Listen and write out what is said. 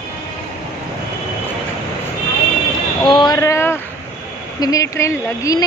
और मेरी ट्रेन लगी नहीं।